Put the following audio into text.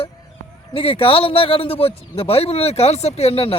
இன்னைக்கு காலம் தான் கடந்து போச்சு. இந்த பைபிளுடைய கான்செப்ட் என்னென்னா,